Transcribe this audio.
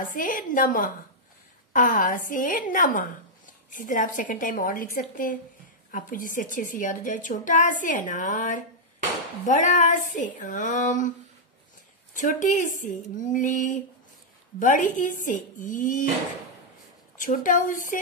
से नमः, आ से नमः। इसी तरह आप सेकंड टाइम और लिख सकते हैं, आपको जिससे अच्छे से याद हो जाए। छोटा आ से अनार, बड़ा आ से आम, छोटी से इमली, बड़ी ई से ईख, छोटा उ से।